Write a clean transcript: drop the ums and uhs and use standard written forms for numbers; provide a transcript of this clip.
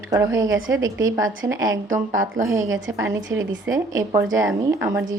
করা হয়ে গেছে, দেখতেই পাচ্ছেন একদম পাতলা হয়ে গেছে, পানি ছেড়ে দিছে। এ পর্যায়ে আমি আমার যে